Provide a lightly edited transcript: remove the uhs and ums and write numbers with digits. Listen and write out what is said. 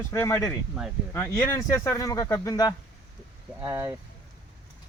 Spray ಮಾಡಿರಿ? ಮಾಡಿರಿ. ಏನು ಅನ್ಸೈತೆ ಸರ್ ನಿಮ್ಗೆ ಕಬ್ಬಿಂದ?